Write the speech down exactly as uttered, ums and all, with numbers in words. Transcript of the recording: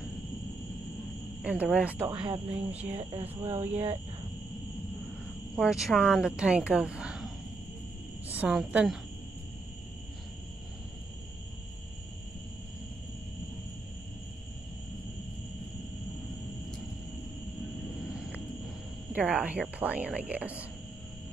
And the rest don't have names yet as well yet. We're trying to think of something. They're out here playing, I guess.